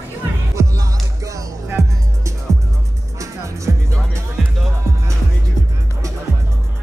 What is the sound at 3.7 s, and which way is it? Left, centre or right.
Music, right.